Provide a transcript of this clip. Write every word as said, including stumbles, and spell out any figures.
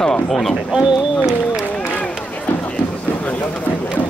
大野。おお。